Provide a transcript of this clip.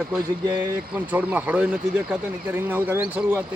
કોઈ જગ્યાએ એક પણ છોડમાં હળોય નથી દેખાતો ને અત્યારે રીંગણા ઉતારવાની શરૂઆત.